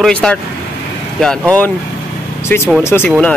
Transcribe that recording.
Start. Yan, on. Switch muna, susi muna.